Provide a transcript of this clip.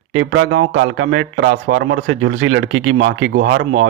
टेपरा गांव कालका में ट्रांसफार्मर से झुलसी लड़की की मां की गुहार, मुआवजे।